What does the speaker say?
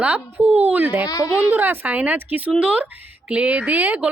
গোলাপ ফুল। দেখো বন্ধুরা, সাইনাজ কি সুন্দর ক্লে দিয়ে।